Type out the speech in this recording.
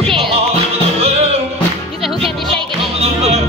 You said who can't be shaking it?